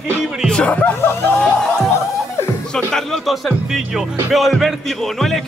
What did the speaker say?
Equilibrio. Soltarlo todo sencillo. Veo el vértigo, no el